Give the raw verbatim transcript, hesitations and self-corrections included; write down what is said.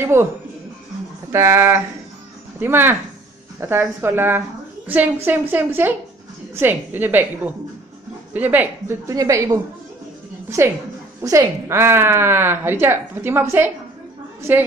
Ibu. Tata. Fatimah. Tata pergi sekolah. Pusing, pusing, pusing, pusing. Pusing. Tunjuk beg ibu. Tunjuk beg. Tunjuk beg ibu. Pusing. Pusing. Ah, Hadijah, Fatimah pusing. Pusing.